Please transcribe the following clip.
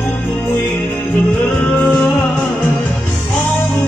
The wings of love. All